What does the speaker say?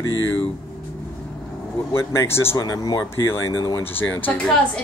What makes this one more appealing than the ones you see on TV? Because